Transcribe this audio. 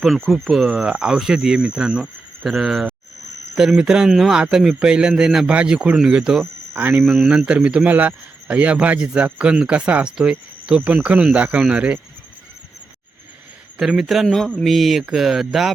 पण खूप औषधी आहे मित्रांनो. तर तर मित्रांनो, आता मी पहिल्यांदा ना भाजी खोडून घेतो आणि मग नंतर मी तुम्हाला या भाजीचा कण कसा असतोय तो पण खणून दाखवणार आहे. तर मित्रांनो, मी एक 10.